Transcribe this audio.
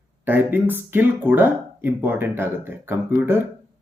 Typing skill ಕೂಡ important ಆಗುತ್ತೆ. Computer.